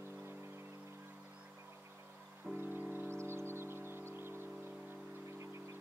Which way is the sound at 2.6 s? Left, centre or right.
Right.